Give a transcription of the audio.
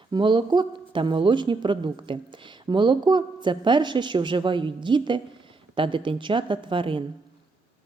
Молоко та молочні продукти. Молоко – це перше, що вживають діти та дитинчата тварин.